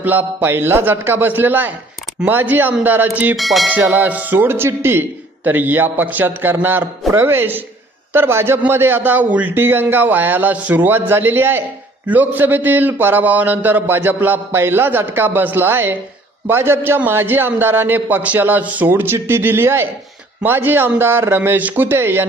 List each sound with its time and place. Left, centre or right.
0.0 s a man's voice: right
3.3 s bell: centre
3.7 s a man's voice: right